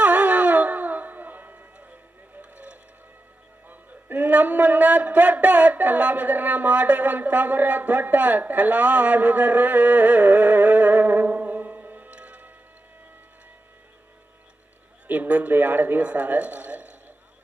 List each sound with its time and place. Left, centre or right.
0.0 s a sound: centre
2.4 s vehicle: centre
3.7 s a man's voice: right
15.0 s speech: right